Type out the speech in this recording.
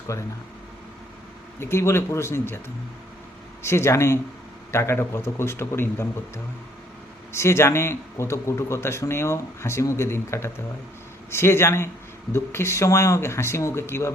করে না। একেই বলে পুরুষ নির্যাতন। সে জানে টাকাটা কত কষ্ট করে ইনকাম করতে হয়, সে জানে কত কটু কথা শুনেও হাসি মুখে দিন কাটাতে হয়, সে জানে দুঃখের সময়ও হাসি মুখে কীভাবে।